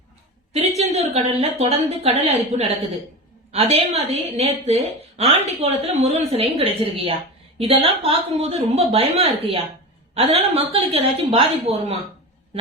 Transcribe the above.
திருச்செந்தூர் கடல்ல தொடர்ந்து கடல் அரிப்பு நடக்குது. அதே மாதிரி நேத்து ஆண்டி கோலத்துல முருகன் சிலையும் கிடைச்சிருக்கியா. இதெல்லாம் பார்க்கும்போது ரொம்ப பயமா இருக்குயா. அதனால மக்களுக்கு ஏதாச்சும் பாதிப்பு வருமா?